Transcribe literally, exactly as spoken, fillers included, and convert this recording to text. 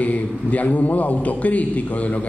De algún modo autocrítico de lo que